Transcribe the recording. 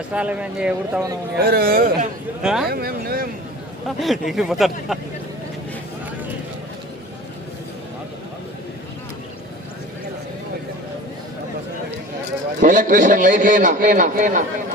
ఎగిరిపోతాడు. Electrician light లేనా?